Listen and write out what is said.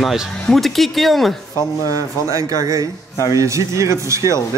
Nice. Moeten kieken, jongen. Van NKG. Nou, je ziet hier het verschil.